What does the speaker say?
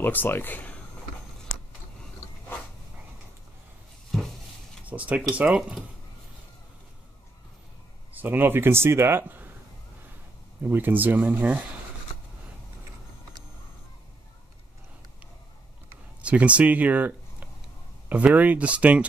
Looks like. So let's take this out. So I don't know if you can see that. Maybe we can zoom in here. So you can see here a very distinct